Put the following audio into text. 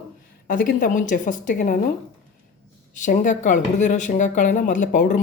ಅದಕ್ಕಿಂತ ಮುಂಚೆ ಫಸ್ಟಿಗೆ ನಾನು ಶೇಂಗಾ ಕಾಳು, ಹುರಿದಿರೋ ಶೇಂಗಾ ಕಾಳನ್ನು ಮೊದಲು ಪೌಡ್ರ್.